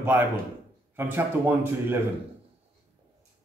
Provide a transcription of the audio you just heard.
Bible, from chapter 1 to 11.